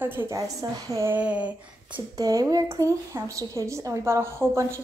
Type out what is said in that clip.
Okay guys, so hey, today we are cleaning hamster cages and we bought a whole bunch of